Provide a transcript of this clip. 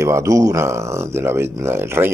Levadura, el reino.